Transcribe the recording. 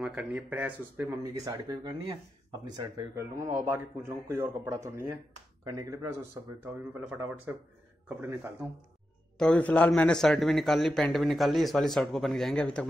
करनी है प्रेस, उस पर मम्मी की साड़ी पे भी करनी है, अपनी शर्ट पे भी कर लूँगा और बाकी पूछ लूँगा कोई और कपड़ा तो नहीं है करने के लिए प्रेस उस सब। तो अभी मैं पहले फटाफट से कपड़े निकालता हूँ। तो अभी फ़िलहाल मैंने शर्ट भी निकाल ली, पैंट भी निकाल ली, इस वाली शर्ट को पहन के जाएंगे। अभी तक।